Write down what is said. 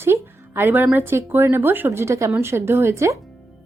আর এবার আমরা চেক করে নেব সবজিটা কেমন সেদ্ধ হয়েছে।